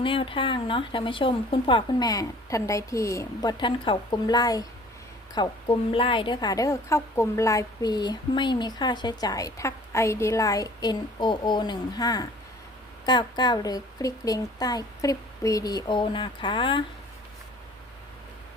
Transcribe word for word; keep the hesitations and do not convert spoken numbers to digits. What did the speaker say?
แนวทางเนาะท่านผู้ชม คุณพ่อคุณแม่ท่านใดที่บ่ท่านเขากลุ่มไลน์ เขากลุ่มไลน์เด้อค่ะเด้อเข้ากลุ่มไลน์ฟรีไม่มีค่าใช้จ่ายทัก ไอ ดี ไลน์ N O O หนึ่งห้า เก้าเก้า หรือคลิกลิงก์ใต้คลิปวิดีโอนะคะ